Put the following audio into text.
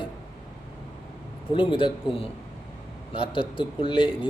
புழு மிதக்கும் நாற்றத்துக்குள்ளே.